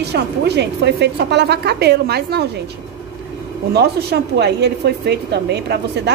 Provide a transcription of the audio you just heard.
Shampoo, gente, foi feito só para lavar cabelo, mas não, gente. O nosso shampoo aí, ele foi feito também para você dar